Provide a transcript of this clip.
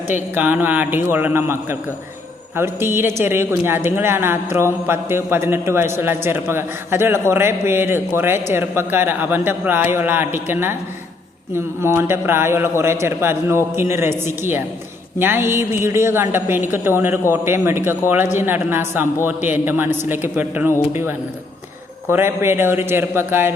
കാണും അടി കൊള്ളണ മക്കൾക്ക്. അവർ തീരെ ചെറിയ കുഞ്ഞ്, അതുങ്ങളാണ് അത്രയും 10-18 വയസ്സുള്ള ചെറുപ്പക്കാർ. അതുമല്ല, കുറേ പേര്, കുറേ ചെറുപ്പക്കാർ, അവന്റെ പ്രായമുള്ള അടിക്കണ മോന്റെ പ്രായമുള്ള കുറേ ചെറുപ്പം അത് നോക്കി രസിക്കുക. ഞാൻ ഈ വീഡിയോ കണ്ടപ്പോൾ എനിക്ക് തോന്നിയത് കോട്ടയം മെഡിക്കൽ കോളേജിൽ നടന്ന ആ സംഭവത്തെ എന്റെ മനസ്സിലേക്ക് പെട്ടെന്ന് ഓടി വന്നത്. കുറേ പേര് ഒരു ചെറുപ്പക്കാർ.